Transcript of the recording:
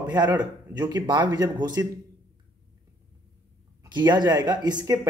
अभयारण्य जो कि बाघ रिजर्व घोषित किया जाएगा, इसके।